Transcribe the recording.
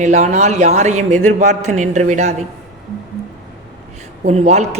ஆனால் யாரையும் எதிர்பார்த்து நின்று விடாதே. உன் வாழ்க்கை.